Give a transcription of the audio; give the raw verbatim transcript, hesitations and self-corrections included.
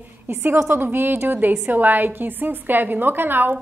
E se gostou do vídeo, deixe seu like, se inscreve no canal.